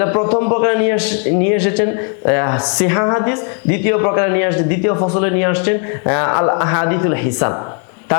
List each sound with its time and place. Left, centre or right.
0.0 s a man's voice: left